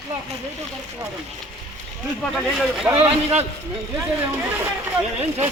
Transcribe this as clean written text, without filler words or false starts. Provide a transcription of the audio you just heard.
అట్లా చేయడం కరెక్ట్ కాదమ్మా. చూసిపోతాను, ఏం లేదు. కాదు. మేము చేసేది ఏముంది? మేమేం.